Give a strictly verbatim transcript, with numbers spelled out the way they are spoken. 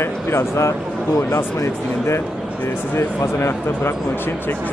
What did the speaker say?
Biraz daha bu lansman etkinliğinde sizi fazla merakta bırakmak için çekmiş.